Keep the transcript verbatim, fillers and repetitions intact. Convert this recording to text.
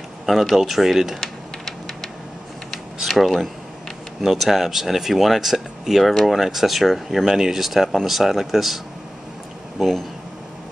Unadulterated scrolling, no tabs. And if you want to you ever want to access your, your menu, just tap on the side like this. Boom.